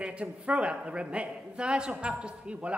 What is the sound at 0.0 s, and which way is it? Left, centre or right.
A woman's voice, right.